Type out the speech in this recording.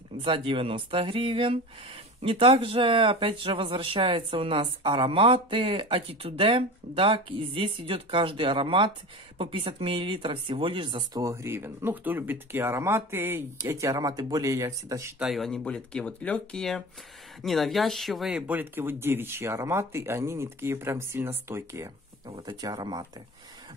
За 90 гривен. И также, опять же, возвращаются у нас ароматы Attitude, да, и здесь идет каждый аромат по 50 мл всего лишь за 100 гривен. Ну, кто любит такие ароматы, эти ароматы более, я всегда считаю, они более такие вот легкие, ненавязчивые, более такие вот девичьи ароматы, и они не такие прям сильно стойкие, вот эти ароматы.